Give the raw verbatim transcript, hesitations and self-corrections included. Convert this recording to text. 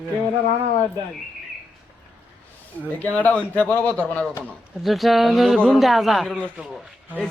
Camera Rana ভাই। এই ক্যামেরাটা ওইতে বরাবর ধরবো না কখনো। ঘুম দেওয়া যায়। নষ্ট হবো। এই।